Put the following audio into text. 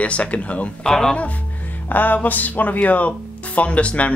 A second home. Fair enough. What's one of your fondest memories?